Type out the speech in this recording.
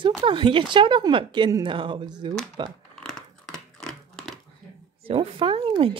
Super, jetzt schau doch mal. Genau, super. So fein, mein